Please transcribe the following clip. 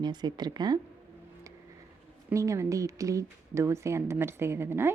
சேர்த்துருக்கேன். நீங்கள் வந்து இட்லி, தோசை அந்த மாதிரி செய்கிறதுனா.